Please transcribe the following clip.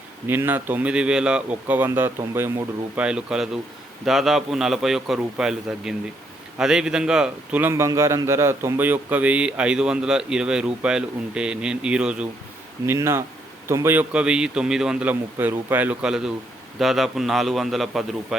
నిన్న 9,193 రూపాయలు కలదు. దాదాపు 41 రూపాయలు తగ్గింది. అదేవిధంగా తులం బంగారం ధర 91,520 రూపాయలు ఉంటే నేను ఈరోజు నిన్న 91,930 రూపాయలు కలదు. దాదాపు 410 రూపాయలు.